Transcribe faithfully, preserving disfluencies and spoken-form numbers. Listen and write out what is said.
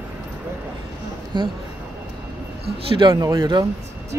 Ja. Silaanorialaam.